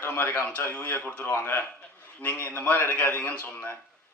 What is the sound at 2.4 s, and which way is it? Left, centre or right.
A man's voice, left.